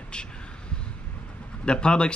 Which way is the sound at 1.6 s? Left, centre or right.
Left.